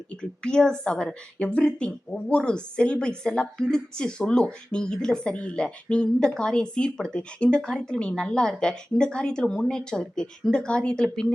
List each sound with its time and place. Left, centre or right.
0.1 s a woman's voice: centre